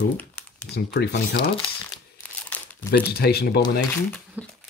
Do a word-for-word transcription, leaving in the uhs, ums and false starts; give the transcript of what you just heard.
Cool. Some pretty funny cards. Vegetation Abomination.